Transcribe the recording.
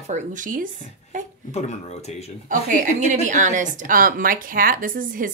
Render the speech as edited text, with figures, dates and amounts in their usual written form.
For Ooshies. Hey. Put them in rotation. Okay, I'm going to be honest. My cat, this is his